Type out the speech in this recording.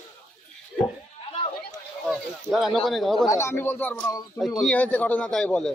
দাঁড়ান, ওখানে যাও, ওখানে যাও। আমি বলতে পারবো না, তুমি কি হয়েছে ঘটনা তাই বলে।